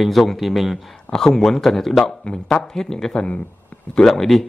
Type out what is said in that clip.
Mình dùng thì mình không muốn cập nhật tự động, mình tắt hết những cái phần tự động ấy đi.